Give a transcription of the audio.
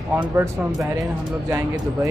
Onwards from Bahrain हम लोग जाएंगे दुबई।